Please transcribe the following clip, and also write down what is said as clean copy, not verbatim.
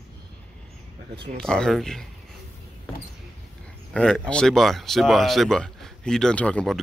Like a tuna salad. I heard you. All right, say bye, say bye, say bye. He done talking about the.